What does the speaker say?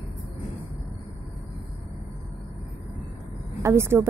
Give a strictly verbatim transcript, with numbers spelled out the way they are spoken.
अब इसके ऊपर।